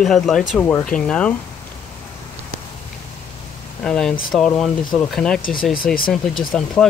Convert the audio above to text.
Headlights are working now. And I installed one of these little connectors, so you simply just unplug